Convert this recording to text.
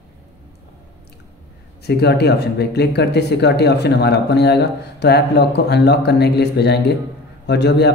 Security option पे click करते security option हमारा ओपन हो जाएगा। तो ऐप लॉक को अनलॉक करने के लिए इस पर जाएंगे और जो भी आप।